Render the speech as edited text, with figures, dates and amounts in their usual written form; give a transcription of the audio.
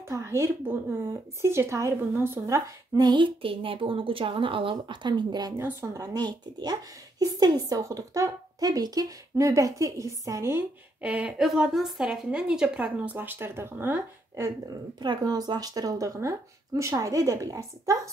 Sizcə Tahir bundan sonra nə etdi? Nəbi onu qucağına alıb ata mindirəndən sonra nə etdi deyə hissə-hissə oxuduqda təbii ki, növbəti hissənin övladınız tərəfindən necə proqnozlaşdırıldığını müşahidə edə bilərsiniz. Daha